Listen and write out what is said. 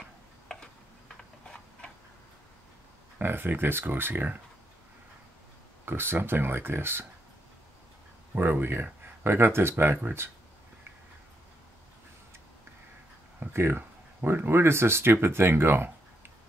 I think this goes here. Goes something like this. Where are we here? I got this backwards. Okay, where does this stupid thing go?